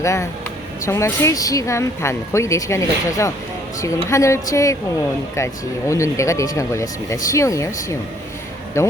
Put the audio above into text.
정말 3시간 반, 거의 4시간에 걸쳐서 지금 하늘채 공원까지 오는 데가 4시간 걸렸습니다. 시흥이에요, 시흥. 너무.